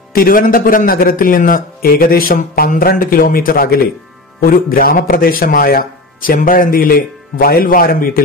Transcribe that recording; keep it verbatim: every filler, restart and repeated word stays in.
തിരുവനന്തപുരം നഗരത്തിൽ നിന്ന് ഏകദേശം പന്ത്രണ്ട് കിലോമീറ്റർ അകലെ ഒരു ഗ്രാമപ്രദേശമായ ചെമ്പഴന്തിയിലെ വയൽവാരം വീട്ടിൽ.